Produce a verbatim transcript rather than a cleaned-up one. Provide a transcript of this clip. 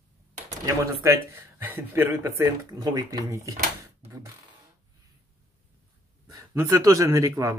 Я, можно сказать, первый пациент новой клиники буду. Ну, це тоже не реклама.